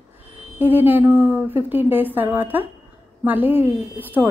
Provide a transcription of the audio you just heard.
ఇది నేను 15 డేస్ తర్వాత మళ్ళీ స్టోర్.